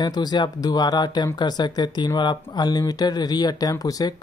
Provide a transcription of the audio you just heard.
हैं तो उसे आप दोबारा अटैम्प्ट कर सकते हैं। 3 बार आप अनलिमिटेड री अटैम्प्ट उसे।